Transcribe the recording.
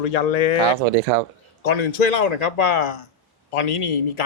ริยันเล็ก ครับ สวัสดีครับ ก่อนอื่นช่วยเล่าหน่อยครับว่า ตอนนี้นี่มีการ